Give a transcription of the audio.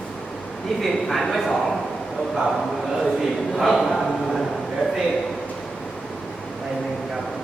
20หารด้วย2 เท่ากับเหลือ 10ครับ เหลือ10ใส่1กับ